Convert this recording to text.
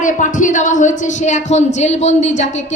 পাঠিয়ে দেওয়া হয়েছে, সে এখন জেলবন্দি, যাকে।